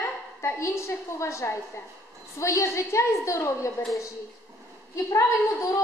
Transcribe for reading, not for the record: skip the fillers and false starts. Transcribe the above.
Та інших поважайте. Своє життя і здоров'я бережіть. І правильну дорогу.